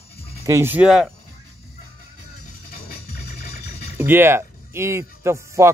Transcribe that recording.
Can you see that? Yeah, eat the fuck.